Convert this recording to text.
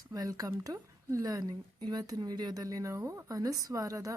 Welcome to learning. ಇವತ್ತಿನ ವಿಡಿಯೋದಲ್ಲಿ ನಾವು ಅನುಸ್ವಾರದ